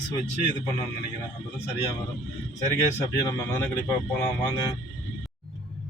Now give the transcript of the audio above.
வச்சு இது பண்ணணும்னு நினைக்கிறேன். அப்போ தான் சரியாக வரும். சரி கேஸ், அப்படியே நம்ம மதன கலிப்பா போகலாம் வாங்க.